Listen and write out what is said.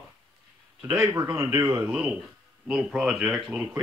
Today we're going to do a little project, a little quick.